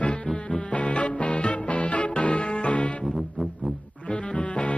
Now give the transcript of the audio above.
(no speech)